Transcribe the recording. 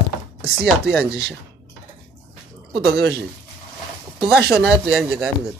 Si ihatu yandje sha. Kutonge oshili. Tuvashona hatu yandje kovanhu vetu.